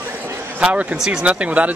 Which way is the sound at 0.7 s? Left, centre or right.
Right.